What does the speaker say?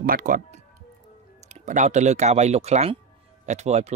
បាទគាត់ផ្ដោតទៅលើការវាយលុកខ្លាំងដែលធ្វើឲ្យ